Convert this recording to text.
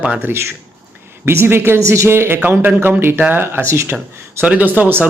35 છે. બીજી વેકેન્સી છે accountant cum data assistant. Sorry દોસ્તો.